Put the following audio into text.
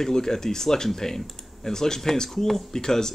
Take a look at the selection pane. And the selection pane is cool because